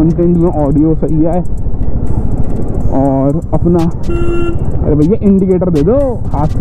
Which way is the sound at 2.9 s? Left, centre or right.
Centre.